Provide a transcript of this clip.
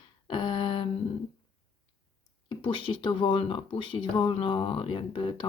I puścić to wolno, puścić wolno jakby.